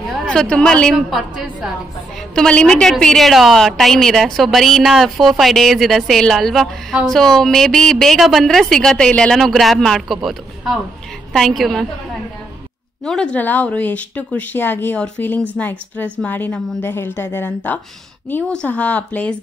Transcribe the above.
So ತುಂಬ purchase saris. ತುಂಬ limited period time ಇದೆ. ಸೊ ಬರೀ ಇನ್ನ 4-5 ಡೇಸ್ ಇದೆ ಸೇಲ್ ಅಲ್ವಾ? So may be ಬೇಗ ಬಂದರೆ ಸಿಗತ್ತೆ, ಇಲ್ಲೆಲ್ಲ ನಾವು ಗ್ರ್ಯಾಬ್ ಮಾಡ್ಕೋಬೋದು. ಹೌದು. Thank you ma'am. ನೋಡಿದ್ರಲ್ಲ, ಅವರು ಎಷ್ಟು ಖುಷಿಯಾಗಿ ಅವ್ರ ಫೀಲಿಂಗ್ಸ್ನ ಎಕ್ಸ್ಪ್ರೆಸ್ ಮಾಡಿ ನಮ್ಮ ಮುಂದೆ ಹೇಳ್ತಾ ಇದ್ದಾರೆ ಅಂತ. ನೀವು ಸಹ ಆ ಪ್ಲೇಸ್.